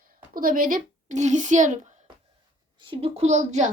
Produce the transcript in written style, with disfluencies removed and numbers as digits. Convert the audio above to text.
Bu da benim bilgisayarım. Şimdi kullanacağız.